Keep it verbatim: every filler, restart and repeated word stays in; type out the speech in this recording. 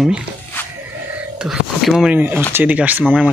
আমি তো খুকি মামনি হচ্ছে এদিকে আসছে, মামা আমার।